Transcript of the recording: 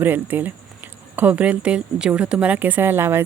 खोबरेल तेल जेवढं तुम्हाला केसाला लावायचं.